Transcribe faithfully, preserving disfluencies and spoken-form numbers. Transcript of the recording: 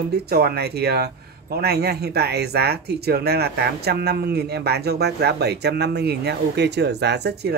Đít tròn này thì uh, mẫu này nhá, hiện tại giá thị trường đang là tám trăm năm mươi nghìn, em bán cho các bác giá bảy trăm năm mươi nghìn nhá. Ok chưa? Giá rất chi là.